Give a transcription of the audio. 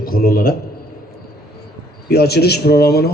Konu olarak bir açılış programını.